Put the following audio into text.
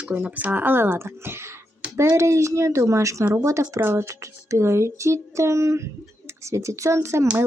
Написала, але ладно. Березня, домашня робота, вправо тут бігають діти, світить сонце, ми.